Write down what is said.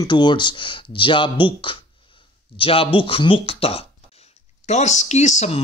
Towards Jabukhmukta. Torsky.